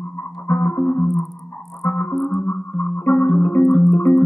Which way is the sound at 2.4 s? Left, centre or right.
Left.